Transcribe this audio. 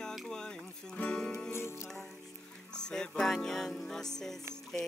Agua infinitas se bañan las estrellas.